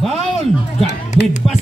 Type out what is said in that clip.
Foul. With.